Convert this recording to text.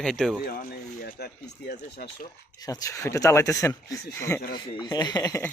খাইতে হইব। একটা কিস্তি আছে 700। 700 এটা চালাইতেছেন? কিছু সংসার আছে এই।